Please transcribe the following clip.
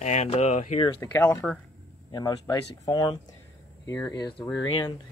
And here's the caliper in most basic form. Here is the rear end.